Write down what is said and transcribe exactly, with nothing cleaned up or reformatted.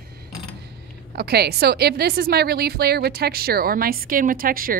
Okay, so if this is my relief layer with texture or my skin with texture,